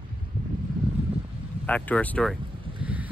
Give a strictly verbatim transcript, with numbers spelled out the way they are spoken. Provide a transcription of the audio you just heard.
Back to our story.